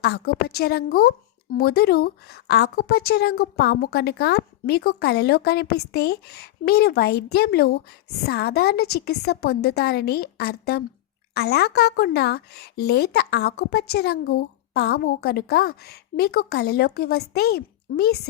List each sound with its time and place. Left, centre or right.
0.0 s a woman's voice: left